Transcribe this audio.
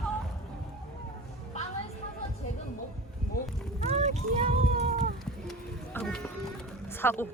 빵을 사서 잭은 뭐. 아, 귀여워. 아이고, 사고.